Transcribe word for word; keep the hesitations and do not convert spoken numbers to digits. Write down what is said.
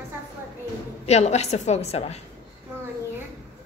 أصفر ايدي. يلا احسب فوق السبعة. ثمانية.